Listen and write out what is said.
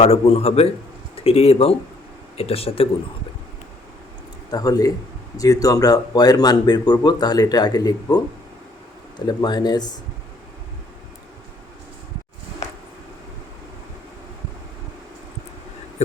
আরও গুণ হবে 3 এবং এটার সাথে গুণ হবে। তাহলে যেহেতু আমরা ওয়াইয়ের মান বের করব, তাহলে এটা আগে লিখব। তাহলে মাইনাস।